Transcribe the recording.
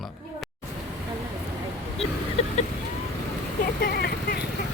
നല്ല രസമായി.